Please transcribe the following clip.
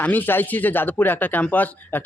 আমি চাইছি যে যাদবপুরে একটা ক্যাম্পাস, একটা।